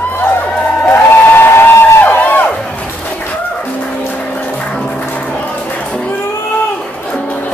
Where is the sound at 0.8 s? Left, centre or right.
Left.